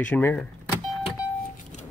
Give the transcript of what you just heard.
Mirror.